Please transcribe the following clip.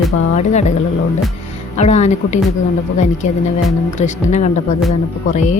ഒരുപാട് കടകളുള്ളതുകൊണ്ട് അവിടെ ആനക്കുട്ടീനൊക്കെ കണ്ടപ്പോൾ എനിക്കതിനെ വേണം, കൃഷ്ണനെ കണ്ടപ്പോൾ അത് വേണം. അപ്പോൾ കുറേ